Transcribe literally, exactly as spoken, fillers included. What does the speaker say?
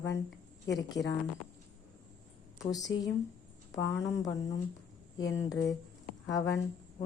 அவன் இருக்கிறான். புசியும் பானம்பண்ணும் என்று அவன்.